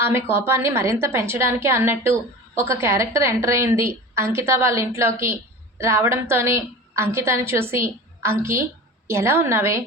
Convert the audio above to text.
ఆమె కోపాన్ని మరింత పెంచడానికి అన్నట్టు ఒక క్యారెక్టర్ ఎంటర్ అయింది అంకిత వాళ్ళ ఇంట్లోకి. రావడంతోనే అంకితని చూసి, అంకి ఎలా ఉన్నావే?